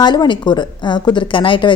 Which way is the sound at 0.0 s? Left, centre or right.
Centre.